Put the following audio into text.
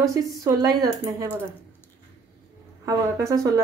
व्यवस्थित सोललाही जात नाही. हे बघा, हा बघा कसा सोलला.